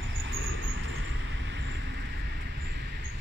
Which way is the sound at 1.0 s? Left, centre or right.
Right.